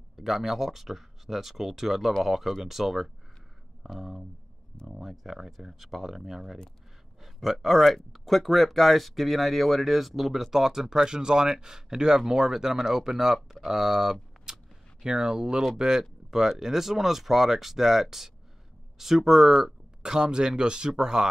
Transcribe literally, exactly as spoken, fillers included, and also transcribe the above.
Got me a Hulkster. So that's cool too. I'd love a Hulk Hogan silver. Um, I don't like that right there. It's bothering me already. But all right, quick rip, guys. Give you an idea what it is. A little bit of thoughts, impressions on it. I do have more of it that I'm gonna open up uh, here in a little bit. But, and this is one of those products that super comes in, goes super high.